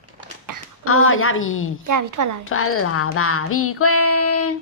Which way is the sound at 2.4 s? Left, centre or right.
Left.